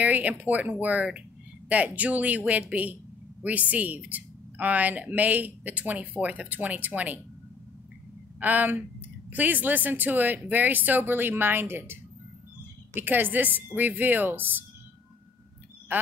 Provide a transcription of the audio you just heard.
Very important word that Julie Whidbee received on May the 24th of 2020. Please listen to it very soberly minded, because this reveals